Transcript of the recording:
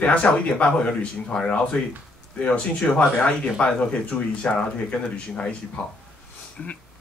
等一下下午1点半会有个旅行团，然后所以有兴趣的话，等一下1点半的时候可以注意一下，然后就可以跟着旅行团一起跑。